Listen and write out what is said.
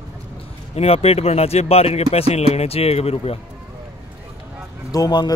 इनका पेट भरना चाहिए, बाहर इनके पैसे नहीं लगने चाहिए एक भी रुपया। दो मांगे।